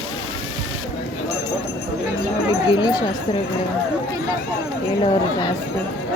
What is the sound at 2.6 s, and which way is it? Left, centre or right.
Speech, centre.